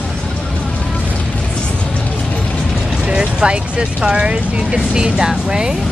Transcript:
There's bikes as far as you can see that way.